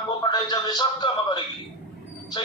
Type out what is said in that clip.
Enggo pandai jangge saka makarigi. Sa